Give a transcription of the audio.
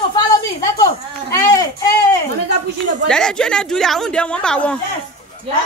Follow me. Let go. Hey, hey. They trying to do their own them one by one. Yes.